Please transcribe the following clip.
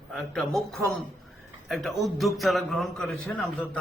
একটা মোক্ষম একটা উদ্যোগ তারা গ্রহণ করেছেন। আমরা।